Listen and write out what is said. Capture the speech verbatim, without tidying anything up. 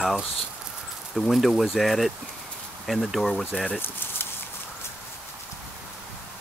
House. The window was at it and the door was at it.